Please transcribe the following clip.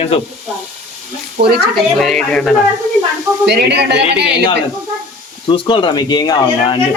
Soup. Puri chicken. Variety. Variety. ఏం కావాలి చూసుకోవాలరా, మీకు ఏం కావాలా అంటే.